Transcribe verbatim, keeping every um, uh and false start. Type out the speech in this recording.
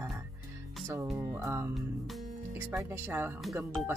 So, um, expired na siya hanggang bukas.